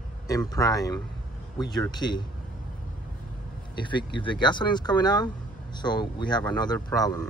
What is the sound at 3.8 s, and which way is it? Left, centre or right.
Speech, centre.